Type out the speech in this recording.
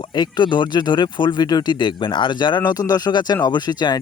একটু ধৈর্য ধরে ফুল ভিডিওটি দেখবেন। আর যারা নতুন দর্শক আছেন অবশ্যই চ্যানেল।